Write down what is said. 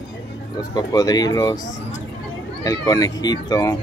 Los cocodrilos, el conejito.